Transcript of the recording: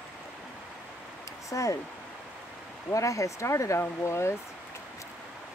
So, what I had started on was